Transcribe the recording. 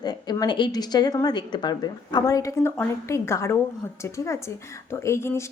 মানে এই ডিসচার্জে তোমরা দেখতে পারবে। আবার এটা কিন্তু অনেকটাই গাঢ় হচ্ছে, ঠিক আছে? তো এই জিনিস।